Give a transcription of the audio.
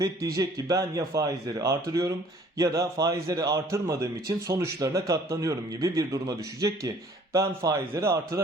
Fed diyecek ki ben ya faizleri artırıyorum ya da faizleri artırmadığım için sonuçlarına katlanıyorum gibi bir duruma düşecek ki ben faizleri artıramıyorum.